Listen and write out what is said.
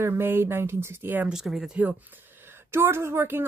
May 1968. I'm just going to read the two. George was working